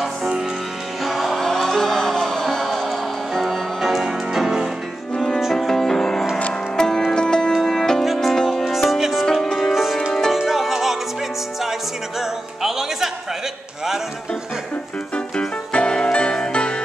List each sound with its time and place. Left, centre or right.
1.0 s music: centre
3.8 s music: centre
5.4 s music: centre
5.7 s music: centre
7.5 s music: centre
8.0 s music: centre
9.4 s music: centre
9.7 s music: centre
12.2 s music: centre
15.1 s music: left